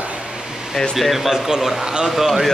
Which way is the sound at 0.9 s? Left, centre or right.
Centre.